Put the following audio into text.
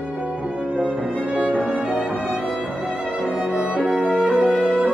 (no speech)